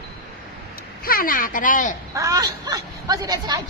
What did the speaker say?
ทาหน้าก็ได้ ป้า เขาสิได้ขาย